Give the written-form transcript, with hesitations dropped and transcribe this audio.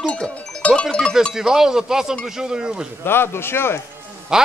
Тука. Въпреки фестивала, затова съм дошъл да ви уважа. Да, дошъл е.